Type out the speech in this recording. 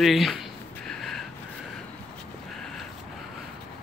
See.